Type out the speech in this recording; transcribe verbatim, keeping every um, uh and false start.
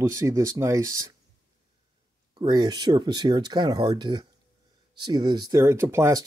To see this nice grayish surface here. It's kind of hard to see this there. It's a plastic.